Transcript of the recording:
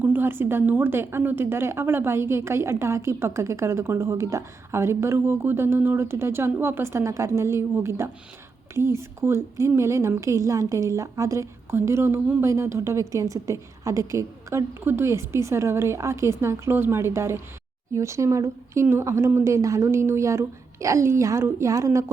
ಗುಂಡು ಹಾರಿಸಿದ್ದ ನೋಡಿದೆ ಅನ್ನುತ್ತಿದ್ದರೆ ಅವಳ ಬಾಯಿಗೆ ಕೈ ಅಡ್ಡ ಹಾಕಿ ಪಕ್ಕಕ್ಕೆ ಕರೆದುಕೊಂಡು ಹೋಗಿದ್ದ. ಅವರಿಬ್ಬರು ಹೋಗುವುದನ್ನು ನೋಡುತ್ತಿದ್ದ ಜಾನ್ ವಾಪಸ್ ತನ್ನ ಕಾರಿನಲ್ಲಿ ಹೋಗಿದ್ದ. ಪ್ಲೀಸ್ ಕೂಲ್, ನಿನ್ನ ಮೇಲೆ ನಂಬಿಕೆ ಇಲ್ಲ ಅಂತೇನಿಲ್ಲ, ಆದರೆ ಕೊಂದಿರೋನು ಮುಂಬೈನ ದೊಡ್ಡ ವ್ಯಕ್ತಿ ಅನಿಸುತ್ತೆ. ಅದಕ್ಕೆ ಖುದ್ದು SP sir ಅವರೇ ಆ ಕೇಸ್ನ ಕ್ಲೋಸ್ ಮಾಡಿದ್ದಾರೆ. ಯೋಚನೆ ಮಾಡು, ಇನ್ನು ಅವನ ಮುಂದೆ ನಾನು ನೀನು ಯಾರು? ಅಲ್ಲಿ ಯಾರು ಯಾರನ್ನು.